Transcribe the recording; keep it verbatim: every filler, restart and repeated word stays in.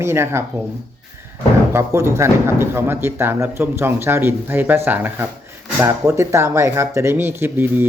มีนะครับผม ขอบคุณทุกท่านนะครับที่เขามาติดตามรับชมช่องชาวดินไพภาษานะครับฝากกดติดตามไว้ครับ จะได้มีคลิปดีๆ